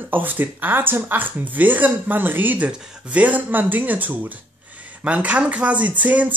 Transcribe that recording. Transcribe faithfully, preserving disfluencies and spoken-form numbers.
Auf den Atem achten, während man redet, während man Dinge tut. Man kann quasi zehn,